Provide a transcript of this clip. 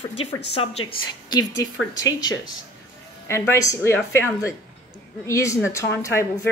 Different subjects give different teachers. And basically I found that using the timetable